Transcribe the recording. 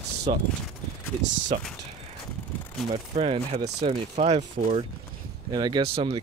Sucked. It sucked. And my friend had a 75 Ford, and I guess some of the